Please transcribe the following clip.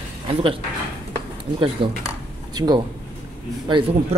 한 숟갈씩, 한 숟갈씩 더. 싱거워. 빨리 소금 풀어.